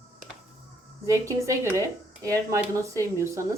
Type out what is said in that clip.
Zevkinize göre eğer maydanoz sevmiyorsanız.